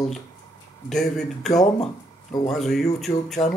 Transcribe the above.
David Gomm, who has a YouTube channel.